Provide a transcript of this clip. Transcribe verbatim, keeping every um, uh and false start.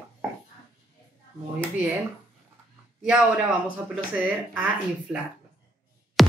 Muy bien. Y ahora vamos a proceder a inflarlo.